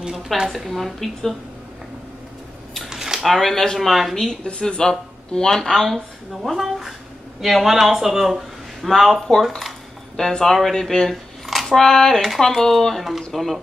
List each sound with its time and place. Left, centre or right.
0.5 s speech: centre
2.9 s a sound: centre
3.3 s speech: centre
4.5 s speech: left
5.9 s speech: centre
10.1 s speech: centre